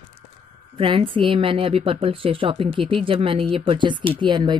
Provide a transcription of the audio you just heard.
Friends, ये मैंने अभी पर्पल से शॉपिंग की थी जब मैंने ये परचेस की थी NY।